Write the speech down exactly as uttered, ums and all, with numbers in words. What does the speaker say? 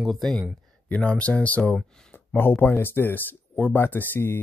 Thing. You know what I'm saying? So my whole point is this. We're about to see.